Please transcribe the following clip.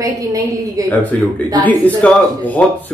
कि नहीं ली गई। एब्सोल्युटली, क्योंकि इसका बहुत।